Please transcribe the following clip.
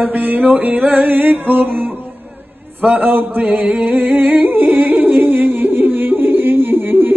السبيل إليكم فأطيبوا.